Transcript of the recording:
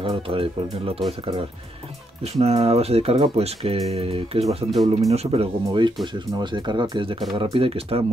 Otra vez, ponerla otra vez a cargar. Es una base de carga pues que es bastante voluminoso, pero como veis pues es una base de carga que es de carga rápida y que está muy